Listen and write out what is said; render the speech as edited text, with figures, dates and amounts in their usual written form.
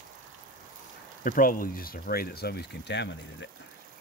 They're probably just afraid that somebody's contaminated it.